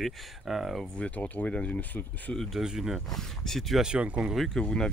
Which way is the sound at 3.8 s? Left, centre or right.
Right.